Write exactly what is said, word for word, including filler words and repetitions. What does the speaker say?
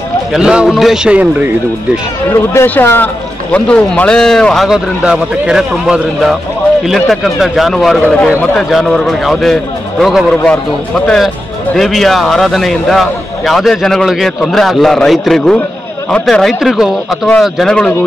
ಎಲ್ಲ ಉದ್ದೇಶ ಏನ್ರಿ ಇದು ಉದ್ದೇಶ? ಇದ್ರ ಉದ್ದೇಶ ಒಂದು ಮಳೆ ಆಗೋದ್ರಿಂದ ಮತ್ತೆ ಕೆರೆ ತುಂಬೋದ್ರಿಂದ ಇಲ್ಲಿರ್ತಕ್ಕಂಥ ಜಾನುವಾರುಗಳಿಗೆ ಮತ್ತೆ ಜಾನುವಾರುಗಳಿಗೆ ಯಾವುದೇ ರೋಗ ಬರಬಾರ್ದು, ಮತ್ತೆ ದೇವಿಯ ಆರಾಧನೆಯಿಂದ ಯಾವುದೇ ಜನಗಳಿಗೆ ತೊಂದರೆ ಎಲ್ಲ ರೈತರಿಗೂ ಮತ್ತೆ ರೈತರಿಗೂ ಅಥವಾ ಜನಗಳಿಗೂ.